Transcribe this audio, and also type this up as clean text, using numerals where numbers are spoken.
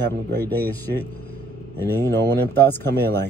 Having a great day and shit. And then, you know, when them thoughts come in, like,